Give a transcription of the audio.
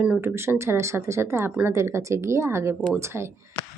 Notification ছাড়ার সাথে সাথে আপনাদের কাছে গিয়ে আগে পৌঁছায়।